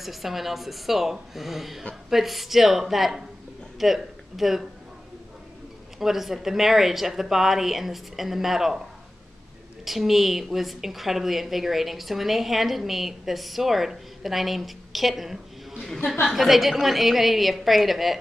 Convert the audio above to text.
Of someone else's soul. But still, that the what is it? The marriage of the body and the metal, to me, was incredibly invigorating. So when they handed me this sword that I named Kitten, because I didn't want anybody to be afraid of it.